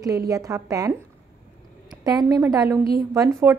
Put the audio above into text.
ले लिया था पैन। पैन में मैं डालूँगी 1/4।